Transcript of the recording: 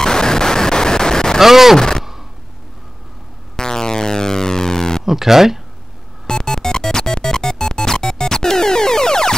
Oh! Okay.